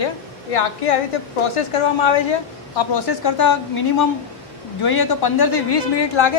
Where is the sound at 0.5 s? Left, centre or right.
Left.